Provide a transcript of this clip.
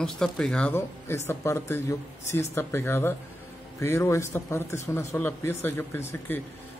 No está pegado, esta parte yo sí está pegada, pero esta parte es una sola pieza. Yo pensé que